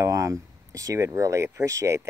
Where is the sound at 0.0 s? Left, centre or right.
Right.